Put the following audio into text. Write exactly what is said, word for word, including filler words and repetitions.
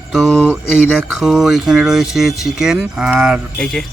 তো এই দেখো, এখানে রয়েছে চিকেন আর এই যে।